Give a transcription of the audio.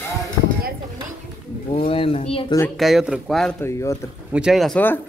Bañarse el niño. Buena. Entonces acá hay otro cuarto y otro. ¿Mucha y la soda?